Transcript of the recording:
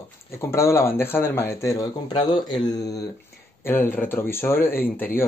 He comprado la bandeja del maletero, he comprado el retrovisor interior.